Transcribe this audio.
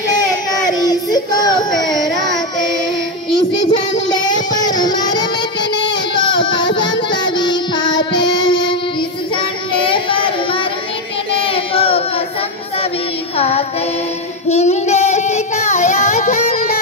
लेकर इसको फहराते हैं। इस झंडे पर मर मिटने को कसम सभी खाते हैं। इस झंडे पर मर मिटने को कसम सभी खाते हैं। हिंद देश का यह झंडा।